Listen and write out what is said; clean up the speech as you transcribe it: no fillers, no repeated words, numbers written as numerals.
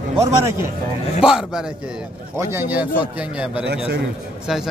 Bor baraka. Bor baraka. Olganga ham, sotganga ham barakasi. 83.